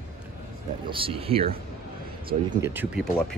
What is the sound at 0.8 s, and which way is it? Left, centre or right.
Speech, centre.